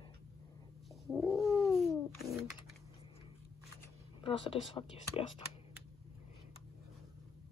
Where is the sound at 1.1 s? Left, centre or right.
Centre.